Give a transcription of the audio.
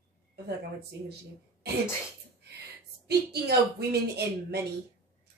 I feel like I went to English again. Speaking of women and money.